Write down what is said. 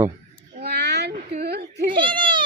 1 2 3।